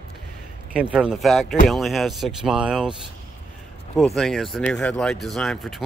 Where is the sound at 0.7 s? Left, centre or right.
Centre.